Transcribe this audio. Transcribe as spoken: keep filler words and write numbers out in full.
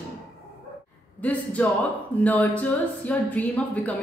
This job nurtures your dream of becoming.